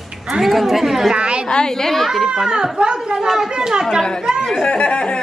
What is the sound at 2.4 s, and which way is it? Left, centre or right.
Speech, right.